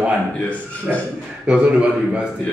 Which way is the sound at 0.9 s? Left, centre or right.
Centre.